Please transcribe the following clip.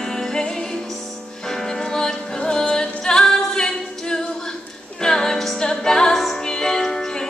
And what good does it do? Now I'm just a basket case.